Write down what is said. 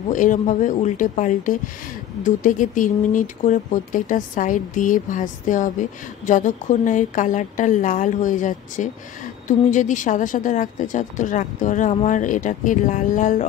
এরমভাবে উল্টে পাল্টে 2 থেকে 3 মিনিট করে প্রত্যেকটা সাইড দিয়ে ভাজতে হবে, যতক্ষণ না এর কালারটা লাল হয়ে যাচ্ছে। তুমি যদি সাদা সাদা রাখতে চাও তো রাখতে পারো, আমার এটাকে লাল লাল।